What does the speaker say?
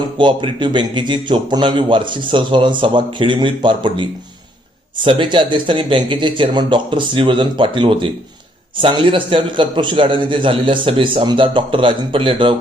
Cooperative बँकेची 54वी वार्षिक सर्वसाधारण सभा खेळीमेळीत पार पडली. सभेच्या अध्यक्षस्थानी बँकेचे चेअरमन डॉक्टर श्रीवर्धन पाटील होते. सांगली रस्त्यावरील कल्पवृक्ष गार्डन येथे झालेल्या सभेस आमदार डॉक्टर राजेंद्र पाटील यड्रावकर.